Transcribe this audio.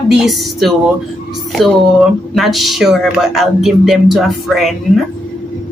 These two, so not sure, but I'll give them to a friend.